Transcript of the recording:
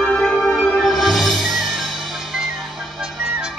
(no speech)